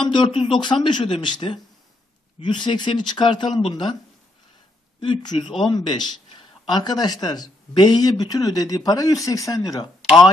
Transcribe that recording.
495 ödemişti. 180'i çıkartalım bundan. 315. Arkadaşlar B'ye bütün ödediği para 180 lira.